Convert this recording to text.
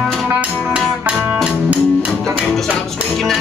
The windows are squeaking.